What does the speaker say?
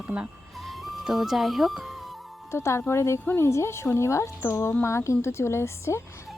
না। তো যাই হোক, তো তারপরে দেখুন এই যে শনিবার, তো মা কিন্তু চলে এসছে।